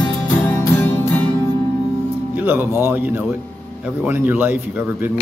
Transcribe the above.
You love them all, you know it. Everyone in your life you've ever been with.